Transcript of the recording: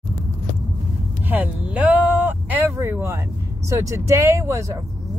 Hello, everyone. So today was a